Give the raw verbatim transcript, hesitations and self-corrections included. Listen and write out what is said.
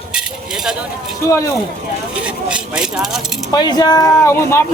લેતા જાઓ ને. શું આલ્યું? પૈસા આલો. પૈસા હું માપ.